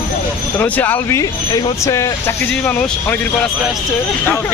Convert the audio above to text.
তো হচ্ছে আলবি, এই হচ্ছে চাকরিজীবী মানুষ, অনেকদিন পর আজকে আসছে।